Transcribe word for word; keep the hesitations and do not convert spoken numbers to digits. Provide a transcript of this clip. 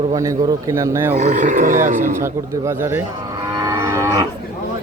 কোরবানি গরু কেনার নেয় অবশ্যই চলে আসেন সাকুরদি বাজারে।